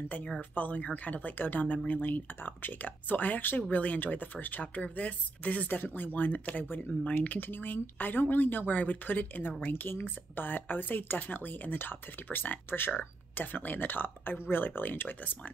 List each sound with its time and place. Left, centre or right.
0.4 s speech: left